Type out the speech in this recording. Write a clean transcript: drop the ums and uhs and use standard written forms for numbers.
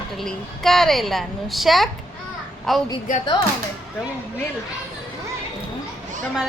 રોટલી, કારેલાનું શાક, આવું ગીત ગાતો અમે. મિલ તમારા.